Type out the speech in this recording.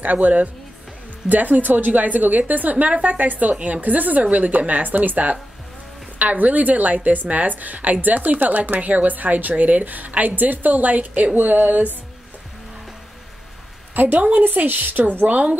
I would have definitely told you guys to go get this one. Matter of fact, I still am, because this is a really good mask. Let me stop. I really did like this mask. I definitely felt like my hair was hydrated. I did feel like it was, I don't want to say stronger.